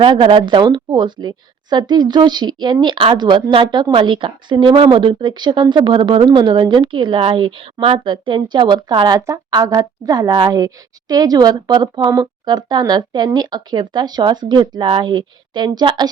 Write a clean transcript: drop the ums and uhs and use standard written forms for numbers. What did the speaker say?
घराघरात जाऊन पोहोचले. सतीश जोशी यांनी आजवर नाटक, मालिका, सिनेमामधून प्रेक्षकांचं भरभरून मनोरंजन केलं आहे. मात्र त्यांच्यावर काळाचा आघात झाला आहे. स्टेजवर परफॉर्म करतानाच त्यांनी अखेरचा श्वास घेतला आहे. त्यांच्या.